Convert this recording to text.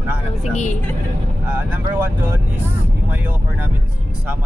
Oh, sige. Number one doon is yung may offer namin is yung Sama.